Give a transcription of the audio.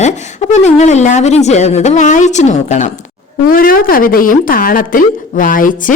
അപ്പോൾ നിങ്ങൾ എല്ലാവരും ചേർന്നത് വായിച്ചു നോക്കണം. ഓരോ കവിതയും താളത്തിൽ വായിച്ച്.